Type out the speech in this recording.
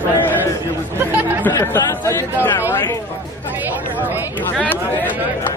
Yeah, right?